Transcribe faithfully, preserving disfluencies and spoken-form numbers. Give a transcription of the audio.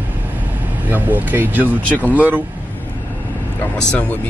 Young boy K Jizzle Chicken Little. Got my son with me.